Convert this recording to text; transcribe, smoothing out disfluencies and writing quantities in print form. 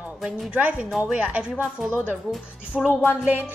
When you drive in Norway, everyone follow the rule. They follow one lane.